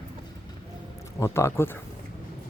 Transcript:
Отак от.